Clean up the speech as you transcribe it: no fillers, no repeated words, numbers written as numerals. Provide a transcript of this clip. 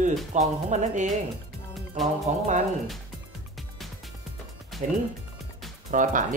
กล่องของมันนั่นเอง กล่องของมัน เห็น รอยปะ